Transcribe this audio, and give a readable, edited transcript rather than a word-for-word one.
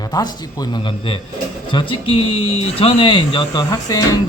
제가 다시 찍고 있는 건데, 저 찍기 전에 이제 어떤 학생.